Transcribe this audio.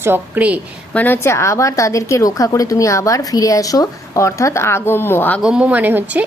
চক্রে মানে হচ্ছে আবার তাদেরকে রক্ষা করে তুমি আবার ফিরে আসো, অর্থাৎ আগম্য। আগম্য মানে হচ্ছে